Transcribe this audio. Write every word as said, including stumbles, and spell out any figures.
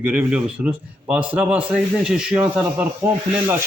Görebiliyor musunuz? Bastıra bastıra gidince şu yan taraflar komple.